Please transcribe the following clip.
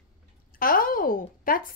Oh, that's